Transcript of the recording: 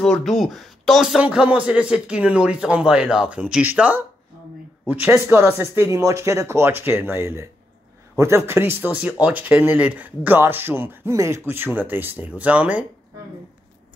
Որ դու 10 անգամ ասել ես այդ կինը նորից անվայել է հագնում, ճիշտ է։ Ու չես կարող ասես Տեր, իմ աչքերը քո աչքերն ա ելե։ Որտեւ Քրիստոսի աչքերն էլ էր գարշում մերկությունը տեսնելուց։ Ամեն։